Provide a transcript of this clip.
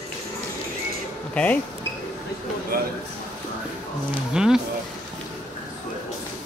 Okay.